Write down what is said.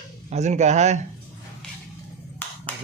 अजून काय हाय?